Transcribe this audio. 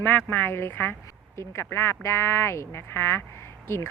มากมายเลยค่ะ กินกับลาบได้นะคะ กิน